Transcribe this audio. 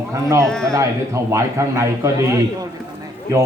ข้างนอกก็ได้หรือถวายข้างในก็ดี โย